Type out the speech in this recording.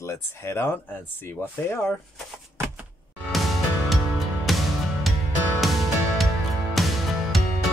Let's head on and see what they are.